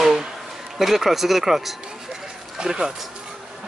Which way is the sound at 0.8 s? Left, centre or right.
Centre.